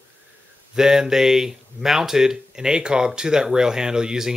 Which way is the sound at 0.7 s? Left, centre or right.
Centre.